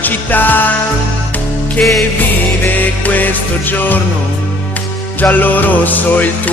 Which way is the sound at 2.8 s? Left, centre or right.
Left.